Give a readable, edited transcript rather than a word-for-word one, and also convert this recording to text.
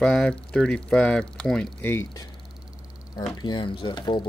535.8 RPMs at full.